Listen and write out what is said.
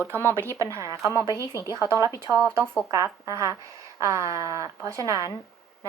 เขามองไปที่ปัญหา เขามองไปที่สิ่งที่เขาต้องรับผิดชอบต้องโฟกัสนะคะเพราะฉะนั้น